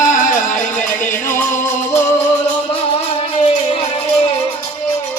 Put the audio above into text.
મારી મેલડીનો બોલો.